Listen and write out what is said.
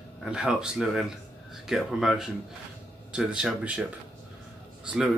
And helps Luton get a promotion to the Championship. Because Luton